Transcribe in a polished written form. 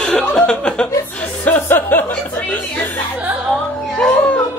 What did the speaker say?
It's really a sad song. Yeah.